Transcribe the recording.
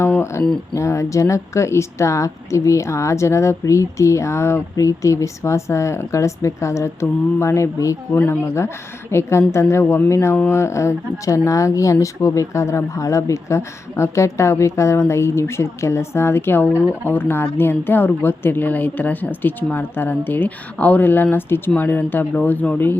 ನಾವು ಜನಕ್ಕೆ ಇಷ್ಟ ಆಗ್ತೀವಿ, ಆ ಜನದ ಪ್ರೀತಿ, ಆ ಪ್ರೀತಿ ವಿಶ್ವಾಸ ಗಳಿಸ್ಬೇಕಾದ್ರೆ ತುಂಬಾ ಬೇಕು ನಮಗೆ. ಯಾಕಂತಂದರೆ ಒಮ್ಮೆ ನಾವು ಚೆನ್ನಾಗಿ ಅನ್ನಿಸ್ಕೋಬೇಕಾದ್ರೆ ಭಾಳ ಬೇಕು, ಕೆಟ್ಟ ಆಗಬೇಕಾದ್ರೆ ಒಂದು 5 ನಿಮಿಷದ ಕೆಲಸ. ಅದಕ್ಕೆ ಅವರು ಅವ್ರ ನಾದಿನಿ ಅಂತೆ, ಅವ್ರಿಗೆ ಗೊತ್ತಿರಲಿಲ್ಲ ಈ ಥರ ಸ್ಟಿಚ್ ಮಾಡ್ತಾರಂತೇಳಿ. ಅವರೆಲ್ಲ ನಾ ಸ್ಟಿಚ್ ಮಾಡಿರೋಂಥ ಬ್ಲೌಸ್ ನೋಡಿ.